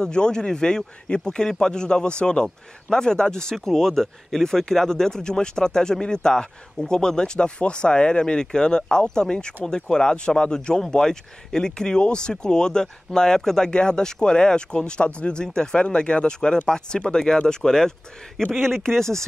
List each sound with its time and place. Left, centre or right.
0.0 s speech: left